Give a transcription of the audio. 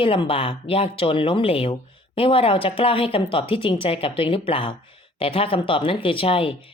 ลำบาก ยากจน ล้มเหลว ไม่ว่าเราจะกล้าให้คำตอบที่จริงใจกับตัวเองหรือเปล่า แต่ถ้าคำตอบนั้นคือใช่